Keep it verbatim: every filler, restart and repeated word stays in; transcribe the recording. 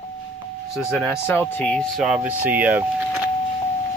This is an S L T, so obviously you have